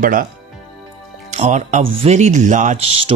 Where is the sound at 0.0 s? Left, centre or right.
Right.